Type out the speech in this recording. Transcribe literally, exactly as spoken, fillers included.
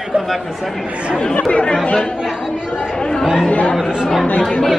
Come back for seconds.